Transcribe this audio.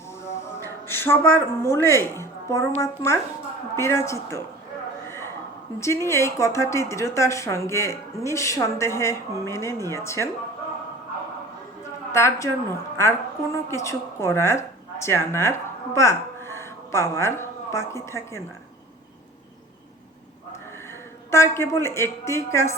সবার মূলেই পরমাত্মা বিরাজিত। যিনি এই কথাটি দৃঢ়তার সঙ্গে নিঃসন্দেহে মেনে নিয়েছেন, তার জন্য আর কোনো কিছু করার, জানার বা পাওয়ার বাকি থাকে না। তার কেবল একটি কাজ।